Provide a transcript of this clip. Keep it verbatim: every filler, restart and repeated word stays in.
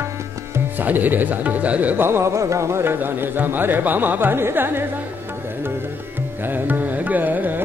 सा नि रे सा नि सा रे प म प ग म रे सा नि सा म रे प म प नि ध नि सा ध नि सा ग म ग र।